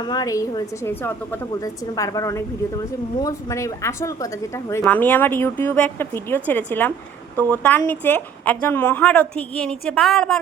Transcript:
আমার এই হয়েছে সেই হয়েছে, অত কথা বলতে চাচ্ছি না, বারবার অনেক ভিডিওতে বলেছি। মোস্ট মানে আসল কথা যেটা হয়েছে, আমি আমার ইউটিউবে একটা ভিডিও ছেড়েছিলাম, তো তার নিচে একজন মহারথী গিয়ে নিচে বারবার।